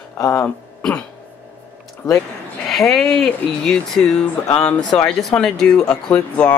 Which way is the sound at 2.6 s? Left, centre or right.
Centre.